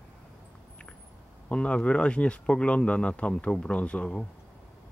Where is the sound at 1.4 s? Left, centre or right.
Centre.